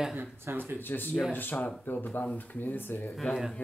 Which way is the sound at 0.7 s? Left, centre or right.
Left.